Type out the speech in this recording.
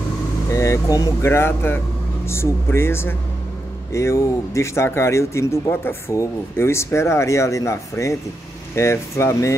Como grata surpresa, eu destacaria o time do Botafogo. Eu esperaria ali na frente Flamengo.